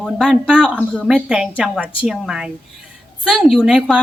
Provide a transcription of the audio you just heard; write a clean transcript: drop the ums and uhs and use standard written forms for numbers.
บ้านเป้าอำเภอแม่แตงจังหวัดเชียงใหม่ ซึ่งอยู่ในความ